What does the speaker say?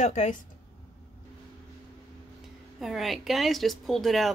Out, guys. All right, guys, just pulled it out.